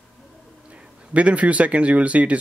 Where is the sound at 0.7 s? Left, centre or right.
Right.